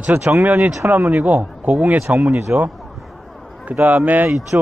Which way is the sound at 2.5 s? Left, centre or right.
Right.